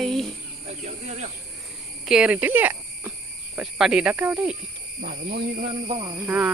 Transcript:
കേറിട്ടില്ല, പക്ഷെ പടിയുടെ ഒക്കെ അവിടെ. ആ.